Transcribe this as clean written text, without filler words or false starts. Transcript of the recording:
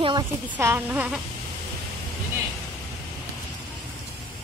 Masih di sana. Ini.